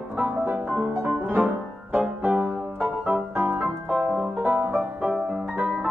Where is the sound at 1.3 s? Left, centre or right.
Right.